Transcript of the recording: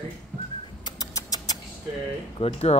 Stay. Good girl.